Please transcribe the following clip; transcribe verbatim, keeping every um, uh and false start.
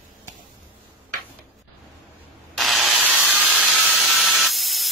(no speech)